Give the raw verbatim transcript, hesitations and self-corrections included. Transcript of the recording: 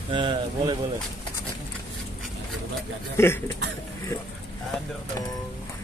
Eh, boleh boleh. Kader dong.